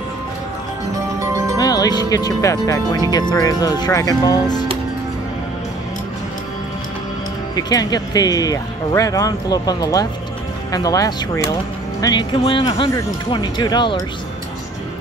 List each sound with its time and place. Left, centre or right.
1.6 s speech: centre
7.5 s speech: centre